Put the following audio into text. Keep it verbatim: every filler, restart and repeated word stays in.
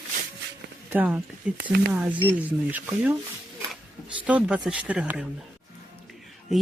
Так, і ціна зі знижкою сто двадцять чотири гривни.